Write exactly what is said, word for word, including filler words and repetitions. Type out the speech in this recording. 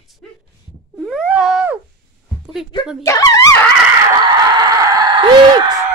No! Okay, let me. Wait!